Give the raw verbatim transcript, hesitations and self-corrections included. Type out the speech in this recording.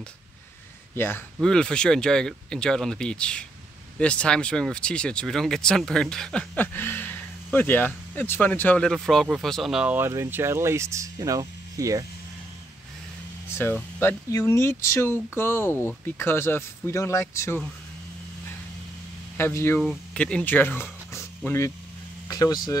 Yeah, we will for sure enjoy, enjoy it on the beach. This time swimming with t-shirts so we don't get sunburned. But yeah, it's funny to have a little frog with us on our adventure, at least, you know, here. So, but you need to go because of we don't like to have you get injured when we close the